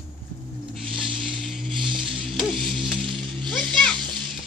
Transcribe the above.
What's that?